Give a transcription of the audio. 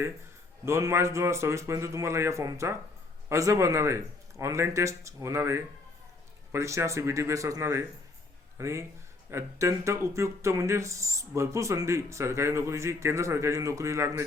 2 मार्च 2026पर्यंत तुम्हाला या फॉर्मचा अर्ज भरणार आहे. ऑनलाईन टेस्ट होणार आहे. परीक्षा CBT base असणार आहे आणि अत्यंत उपयुक्त, म्हणजे भरपूर संधी सरकारी नोकरीची, केंद्र सरकारची नोकरी लागण्याची.